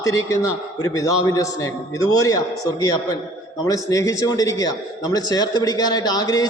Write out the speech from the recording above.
കാത്തിരിക്കുന്ന ഒരു പിതാവിന്റെ സ്നേഹം. ഇതുപോലെയാ സ്വർഗീയ അപ്പൻ നമ്മളെ സ്നേഹിച്ചുകൊണ്ടിരിക്കുക, നമ്മളെ ചേർത്ത് പിടിക്കാനായിട്ട്.